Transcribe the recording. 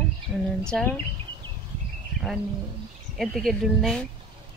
हुनुहुन्छ। अनि यतिकै डुल्ने।